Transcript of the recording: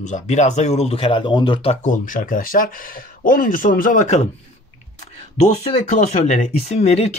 Biraz da yorulduk herhalde. 14 dakika olmuş arkadaşlar. 10. sorumuza bakalım. Dosya ve klasörlere isim verirken